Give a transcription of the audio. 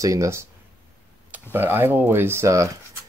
Seen this, but I've always